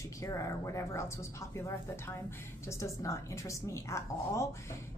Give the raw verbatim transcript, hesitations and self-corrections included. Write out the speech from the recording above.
Shakira or whatever else was popular at the time just does not interest me at all.